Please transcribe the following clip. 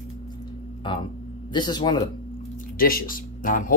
This is one of the dishes. Now I'm